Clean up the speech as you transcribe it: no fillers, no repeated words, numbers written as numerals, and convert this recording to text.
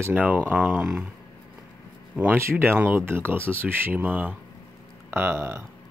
Know, once you download the Ghost of Tsushima